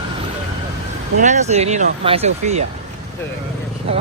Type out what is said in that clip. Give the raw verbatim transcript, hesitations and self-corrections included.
มึงน่าจะซื้อนี่เนาะไม้เซลฟี่อ่ะ เออ